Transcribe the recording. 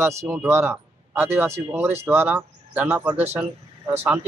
आदिवासियों द्वारा, आदिवासी कांग्रेस द्वारा धरना प्रदर्शन शांति।